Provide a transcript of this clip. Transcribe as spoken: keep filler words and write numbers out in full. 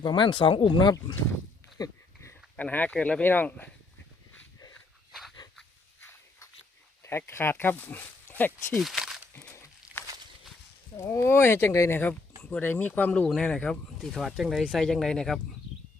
ประมาณสองอุ่มนะครับ ปัญหาเกิดแล้วพี่น้อง แท็กขาดครับ แท็กฉีก โอ้ยจังใดเนี่ยครับผู้ใดมีความรู้แน่นะครับที่ถอดจังใดใส่จังใดเนี่ยครับ